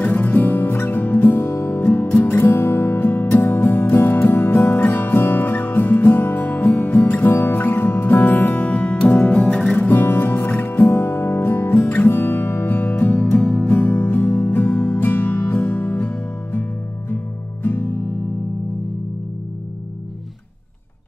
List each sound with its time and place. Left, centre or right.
0.0 s music: left
9.4 s music: centre
9.8 s music: left